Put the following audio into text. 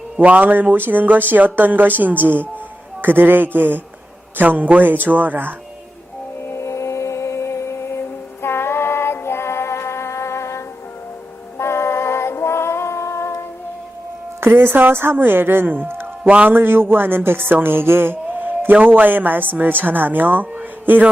왕을 모시는 것이 어떤 것인지 그들에게 경고해 주어라. 그래서 사무엘은 왕을 요구하는 백성에게 여호와의 말씀을 전하며.